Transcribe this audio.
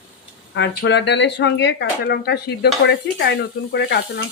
আর ছোলার ডালের সঙ্গে কাঁচা লঙ্কা সিদ্ধ করেছি, তাই নতুন করে কাঁচা লঙ্কা।